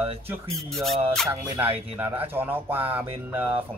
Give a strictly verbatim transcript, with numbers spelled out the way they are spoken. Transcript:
Trước khi sang bên này thì là đã cho nó qua bên phòng.